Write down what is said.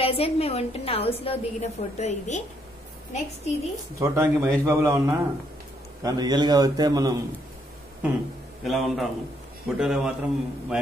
Present మేము ఉంటున్న house లో దిగిన ఫోటో ఇది. నెక్స్ట్ ఇది చూడటానికి మహేష్ బాబులా ఉన్నా కానీ రియల్గా వస్తే మనం ఇలా ఉంటాము. ఫోటోలో మాత్రం.